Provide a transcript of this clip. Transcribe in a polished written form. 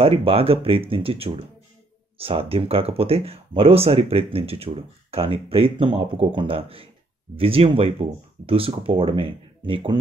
బాగా ప్రయత్నించి చూడు. సాధ్యం కాకపోతే మరోసారి ప్రయత్నించి చూడు. కానీ ప్రయత్నం ఆపుకోకుండా విజయం వైపు దూసుకుపోవడమే నీకున్న.